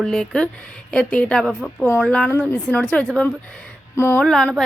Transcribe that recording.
സ്കൂളിലേക്ക് എത്തിയിട്ട്. അപ്പോൾ മുകളിലാണെന്ന് മിസ്സിനോട് ചോദിച്ചപ്പം മുകളിലാണ്.